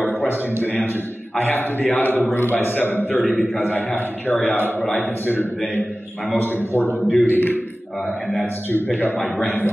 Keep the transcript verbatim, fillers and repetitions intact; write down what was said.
Questions and answers. I have to be out of the room by seven thirty because I have to carry out what I consider today my most important duty, uh, and that's to pick up my granddaughter.